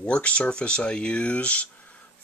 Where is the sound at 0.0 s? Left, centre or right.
Left.